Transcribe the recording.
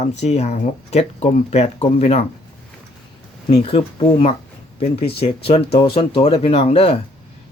3 4 5 6 7 กลม 8 กลมพี่น้อง นี่คือปูหมักเป็นพิเศษส่วนโตส่วนโตเด้อพี่น้องเด้อ